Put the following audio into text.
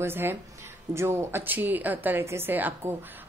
हैं जो अच्छी तरीके से आपको।